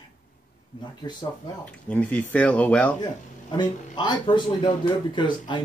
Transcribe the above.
Knock yourself out. And if you fail, oh well. Yeah. I mean, I personally don't do it because I